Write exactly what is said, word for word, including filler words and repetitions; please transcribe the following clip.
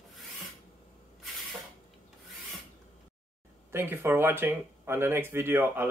Thank you for watching. On the next video, I'll